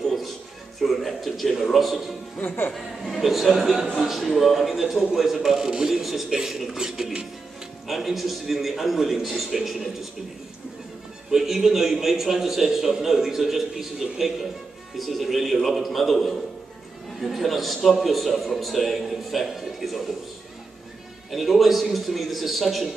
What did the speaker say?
Horse through an act of generosity, but something which you are, I mean, they talk always about the willing suspension of disbelief. I'm interested in the unwilling suspension of disbelief, where even though you may try to say to yourself, no, these are just pieces of paper, this is really a Robert Motherwell, you cannot stop yourself from saying, in fact, it is a horse. And it always seems to me this is such an